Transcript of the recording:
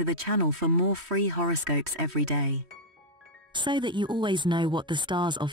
To the channel for more free horoscopes every day, so that you always know what the stars are.